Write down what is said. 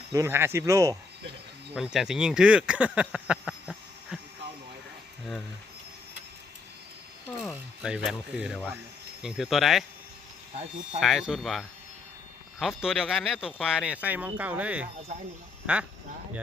รุ่น50 โล มันจังสิยิงทึก เออ โอ้ใส่แว่นคือเลยวะยิงถือตัวใด สายสุด สายสุดวะเอาตัวเดียวกันเนี่ยตัวควาเนี่ยใส่มองเก้าเลย เอาซ้ายนี่ละ ฮะ ซ้าย